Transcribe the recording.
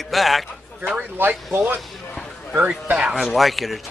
Back. Very light bullet, very fast. I like it. It's